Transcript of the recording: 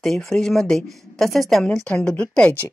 ते फ्रीजमध्ये तसेच त्यामधील थंड दूध प्यायचे.